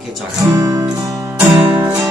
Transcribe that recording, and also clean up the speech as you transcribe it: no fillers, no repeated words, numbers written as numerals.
再。